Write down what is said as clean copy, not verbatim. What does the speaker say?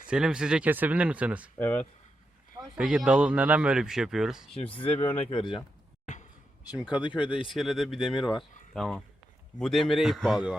Selim, sizce kesebilir misiniz? Evet. Peki dalı neden böyle bir şey yapıyoruz? Şimdi size bir örnek vereceğim. Şimdi Kadıköy'de iskelede bir demir var. Tamam. Bu demire ip bağlıyorlar.